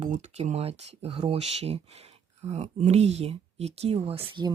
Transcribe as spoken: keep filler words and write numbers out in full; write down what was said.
Прибутки мати, гроші, е, мрії, які у вас є.